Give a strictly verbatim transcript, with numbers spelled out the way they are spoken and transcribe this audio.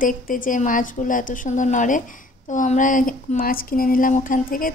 দেখতে যে মাছগুলো এত সুন্দর নড়ে। তো আমরা মাছ কিনে নিলাম ওখান থেকে।